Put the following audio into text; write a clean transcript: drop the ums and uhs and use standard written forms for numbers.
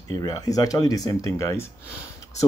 area. It's actually the same thing, guys. So